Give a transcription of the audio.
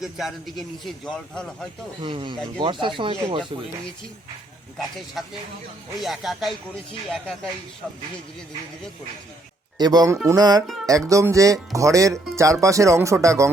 চারিদিকে নিচে জল টল হয় তো, তাই জন্য গাছ দিয়ে বর্ষার সময় খুব এটা করে অসুবিধা। নিয়েছি গাছের সাথে। ওই একা একাই করেছি, একা একাই সব ধীরে ধীরে ধীরে ধীরে করেছি। এবং উনার একদম যে ঘরের চারপাশের অংশটা।